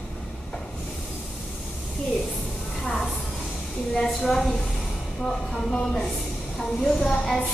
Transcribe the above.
Chips, cards, electronic components, computer.